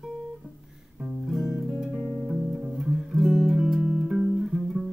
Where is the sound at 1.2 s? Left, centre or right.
Centre.